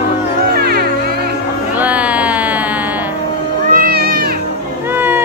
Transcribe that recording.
와.